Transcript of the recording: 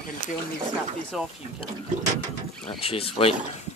Can film me snap this off, you can. That she's sweet.